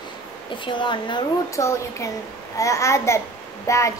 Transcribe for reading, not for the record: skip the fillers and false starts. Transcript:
If you want Naruto, you can add that badge.